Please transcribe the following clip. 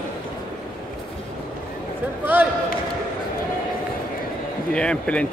Bien, Pelén.